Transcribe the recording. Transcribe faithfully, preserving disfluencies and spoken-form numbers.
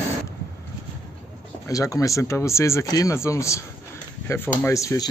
Mas já começando para vocês aqui, nós vamos reformar esse Fiat.